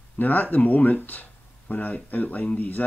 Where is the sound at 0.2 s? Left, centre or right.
Left.